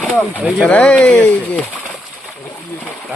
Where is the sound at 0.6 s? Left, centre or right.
Centre.